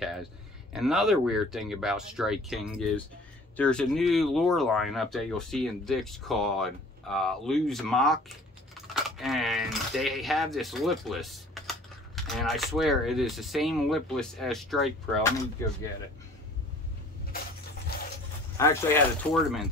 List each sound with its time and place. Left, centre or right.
0.7 s speech: centre
18.6 s speech: centre